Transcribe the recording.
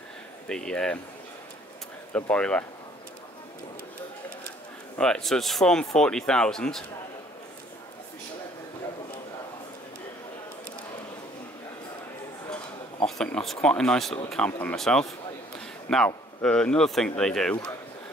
The boiler. Right, so it's from 40,000. I think that's quite a nice little camper myself. Now, another thing they do.